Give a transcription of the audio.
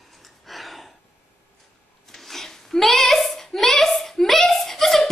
Miss! Miss! Miss! There's a